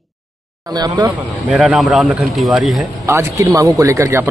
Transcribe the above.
नाम है आपका? मेरा नाम रामलखन तिवारी है। आज किन मांगों को लेकर ज्ञापन?